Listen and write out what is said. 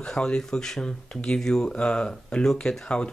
How they function, to give you a look at how it